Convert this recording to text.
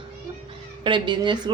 ఇక్కడ బిజినెస్.